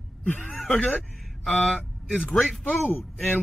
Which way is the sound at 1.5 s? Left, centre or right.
Left.